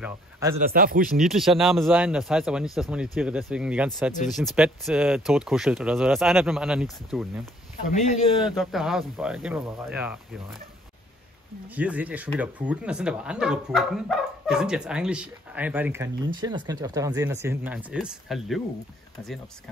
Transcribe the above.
Genau. Also das darf ruhig ein niedlicher Name sein, das heißt aber nicht, dass man die Tiere deswegen die ganze Zeit zu sich ins Bett totkuschelt oder so. Das eine hat mit dem anderen nichts zu tun. Ne? Familie Dr. Hasenbein, gehen wir mal rein. Ja, gehen wir rein. Hier seht ihr schon wieder Puten, das sind aber andere Puten. Wir sind jetzt eigentlich bei den Kaninchen, das könnt ihr auch daran sehen, dass hier hinten eins ist. Hallo! Mal sehen, ob es